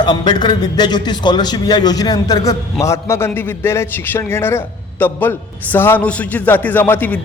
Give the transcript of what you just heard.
Ambedkar विद्याज्योती scholarship या योजनेअंतर्गत महात्मा गांधी विद्यालयात शिक्षण घेणाऱ्या तब्बल 6 अनुसूचित जाती जमाती.